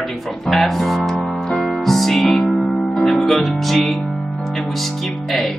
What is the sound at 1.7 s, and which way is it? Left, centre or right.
Music, centre.